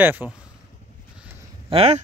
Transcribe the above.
شافوا. ها؟